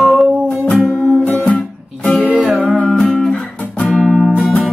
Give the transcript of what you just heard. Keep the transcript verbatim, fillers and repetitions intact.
Yeah.